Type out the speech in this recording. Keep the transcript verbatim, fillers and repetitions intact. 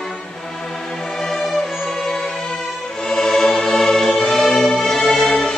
(no speech)